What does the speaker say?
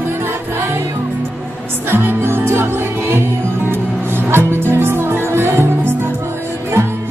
Мы на краю, с нами был теплый мир, от пятерки сломанной мы с тобой играем.